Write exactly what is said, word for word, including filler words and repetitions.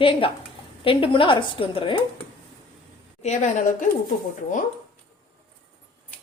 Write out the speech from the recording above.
தேங்காய் ரெண்டு மூணு அரைச்சிட்டு வந்துடுறேன். தேவையான அளவுக்கு உப்பு போட்டுருவோம்.